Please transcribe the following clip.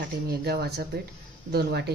मी गव्हाचं पीठ 2 वाटी.